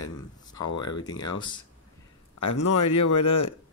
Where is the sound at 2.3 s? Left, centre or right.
Left.